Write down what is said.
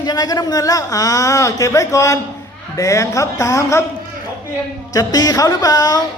ยังไงก็น้ำเงินแล้วอ้าวเก็บไว้ก่อน แดงครับตามครับ จะตีเขาหรือเปล่า?